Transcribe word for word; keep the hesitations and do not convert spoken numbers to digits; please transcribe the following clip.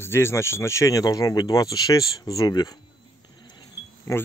Здесь, значит, значение должно быть двадцать шесть зубьев. Ну,